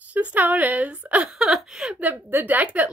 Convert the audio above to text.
It's just how it is. The deck that